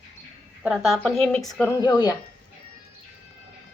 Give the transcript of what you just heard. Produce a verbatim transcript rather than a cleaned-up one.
तर आता आपण हे मिक्स करून घेऊया.